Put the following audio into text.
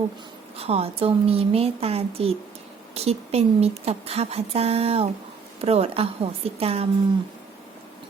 ขอจงมีเมตตาจิต คิดเป็นมิตรกับข้าพเจ้า โปรดอโหสิกรรม